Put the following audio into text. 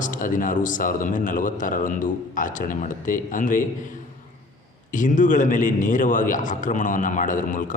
16, 1946ರಂದು ಆಚರಣೆ ಮಾಡುತ್ತೆ. ಅಂದರೆ ಹಿಂದೂಗಳ ಮೇಲೆ ನೇರವಾಗಿ ಆಕ್ರಮಣವನ್ನು ಮಾಡೋದ್ರ ಮೂಲಕ.